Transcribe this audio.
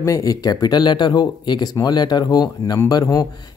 में एक capital letter हो, एक स्मॉल लेटर हो, नंबर हो।